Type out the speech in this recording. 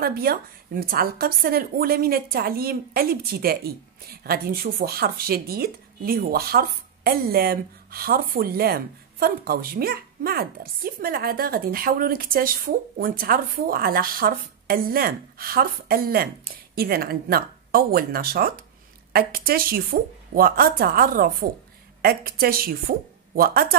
العربية المتعلقة بالسنة الأولى من التعليم الابتدائي. غادي نشوفوا حرف جديد اللي هو حرف اللام، حرف اللام. فنبقاو جميع مع الدرس. كيف ما العادة غادي نحاولوا نكتشفوا ونتعرفوا على حرف اللام، حرف اللام. إذا عندنا أول نشاط: أكتشف وأتعرف، أكتشف وأتعرف.